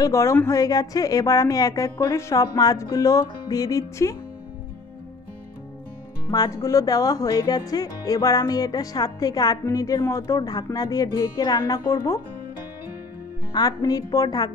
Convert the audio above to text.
গরম হয়ে গেছে, এবার আমি এক এক করে সব মাছগুলো দিয়ে দিচ্ছি। মাছগুলো দেওয়া হয়ে গেছে। এবার আমি এটা 7 থেকে 8 মিনিটের মতো ঢাকনা দিয়ে ঢেকে রান্না করব। 8 মিনিট পর ঢাকনা।